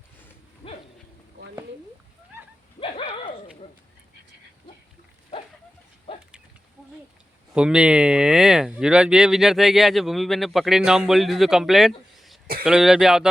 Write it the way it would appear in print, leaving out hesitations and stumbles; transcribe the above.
ભૂમિ. યુવરાજ બે વિનર થઈ ગયા છે. ભૂમિબેનને પકડીને નામ બોલી દીધું કમ્પ્લેટ. ચલો યુવરાજભાઈ, આવતા.